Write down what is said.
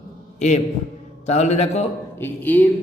F. তাহলে দেখো, এই এ।